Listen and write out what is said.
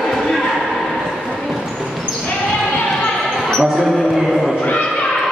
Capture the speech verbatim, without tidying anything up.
Последняя минута матча.